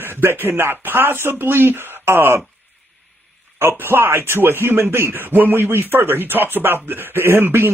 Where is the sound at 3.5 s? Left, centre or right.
Right.